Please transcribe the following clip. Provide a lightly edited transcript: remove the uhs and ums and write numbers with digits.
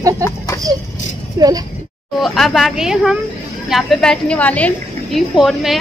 चलो तो अब आ गए हम यहाँ पे बैठने वाले हैं D4 में।